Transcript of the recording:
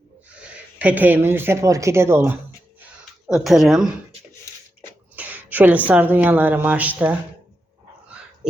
Peteğimin üstü hep orkide dolu. Itırım. Şöyle sardunyalarım açtı.